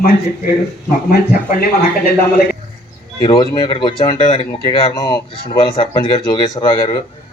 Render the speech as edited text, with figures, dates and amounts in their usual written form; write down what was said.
అని చెప్పారు. నొక్కమని చెప్పండి మన అక్క చెల్లెమ్మలకి. ఈ రోజు మేము ఇక్కడికి వచ్చామంటే దానికి ముఖ్య కారణం కృష్ణపాలెం సర్పంచ్ గారు జోగేశ్వరరావు గారు.